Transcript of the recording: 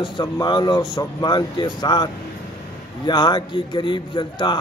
सम्मान और स्वाभिमान के साथ यहाँ की गरीब जनता।